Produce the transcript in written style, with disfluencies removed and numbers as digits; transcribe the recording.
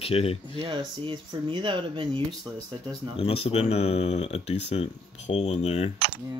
Yeah, see, for me that would have been useless. That does nothing. There must have been a decent hole in there. Yeah.